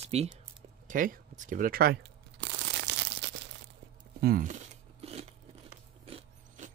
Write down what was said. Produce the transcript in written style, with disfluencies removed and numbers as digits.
Okay, let's give it a try.